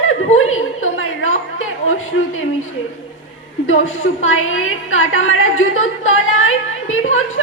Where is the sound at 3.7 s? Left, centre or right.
Left.